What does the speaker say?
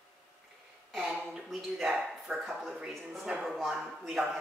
And we do that for a couple of reasons. Number one, we don't have